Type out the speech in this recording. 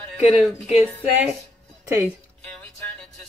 Get set, taste.